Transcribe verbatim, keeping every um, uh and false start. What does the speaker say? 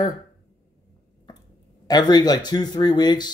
Every like two, three weeks.